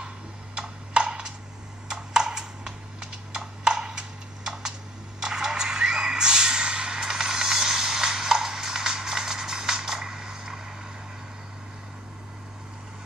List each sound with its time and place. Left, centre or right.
0.6 s typing: right
1.9 s computer keyboard: centre
5.2 s a sound: centre